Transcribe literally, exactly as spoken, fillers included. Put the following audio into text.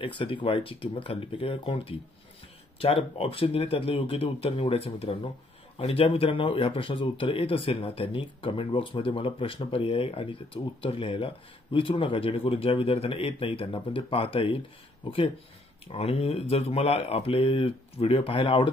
X अधिक वायची किंमत खालीलपैकी कोणती? चार ऑप्शन दिले, त्यातलं योग्य ते उत्तर निवडायचं मित्रांनो. आणि ज्या मित्रांना या प्रश्नाचं उत्तर येत असेल ना, त्यांनी कमेंट बॉक्समध्ये मला प्रश्न पर्याय आणि त्याचं उत्तर लिहायला विसरू नका, जेणेकरून ज्या विद्यार्थ्यांना येत नाही त्यांना पण ते पाहता येईल. ओके, आणि जर तुम्हाला आपले व्हिडिओ पाहायला आवडत